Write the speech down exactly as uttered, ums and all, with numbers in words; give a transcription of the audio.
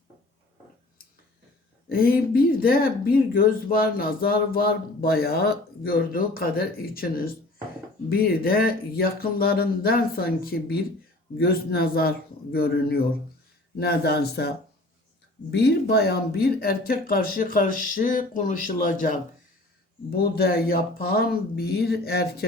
E, bir de bir göz var, nazar var, bayağı gördüğü kadar içiniz. Bir de yakınlarından sanki bir göz nazar görünüyor. Nedense. Bir bayan bir erkek karşı karşı konuşulacak. Bu da yapan bir erkek.